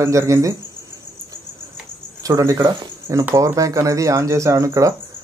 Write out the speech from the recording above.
జరిగింది. చూడండి, ఇక్కడ నేను పవర్ బ్యాంక్ అనేది ఆన్ చేశాను. ఇక్కడ.